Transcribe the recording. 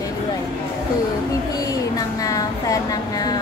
เรื่อยๆ คือพี่ๆนางงามแฟนนางงา